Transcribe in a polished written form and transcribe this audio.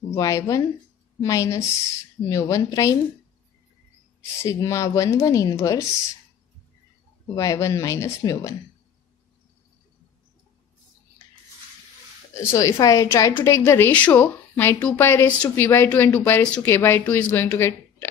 Y1 minus mu 1 prime sigma 1 1 inverse y1 minus mu 1. So if I try to take the ratio, my 2 pi raised to p by 2 and 2 pi raised to k by 2 is going to get